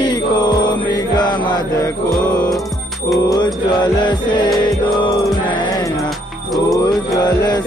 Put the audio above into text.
को मृग मद को उज्ज्वल से दो नैना उज्ज्वल।